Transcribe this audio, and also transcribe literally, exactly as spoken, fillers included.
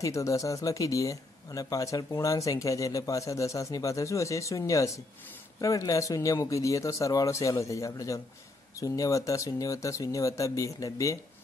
તો દશાંશ લખી દઈએ અને પાછળ પૂર્ણાંક સંખ્યા છે એટલે પાછળ દશાંશની પાછળ શું હશે? શૂન્ય હશે, બરાબર? એટલે આ શૂન્ય મૂકી દઈએ તો સરવાળો સહેલો થઈ જાય આપણે. ચાલો, શૂન્ય વત્તા શૂન્ય વત્તા શૂન્ય વત્તા બે એટલે બે.